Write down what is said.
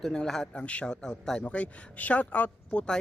Ng lahat ang shoutout time. Okay? Shoutout po tayo.